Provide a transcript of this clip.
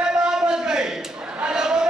बात बच गई।